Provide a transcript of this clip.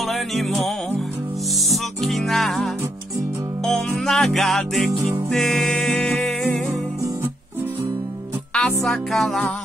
俺にも好きな女ができて、朝から。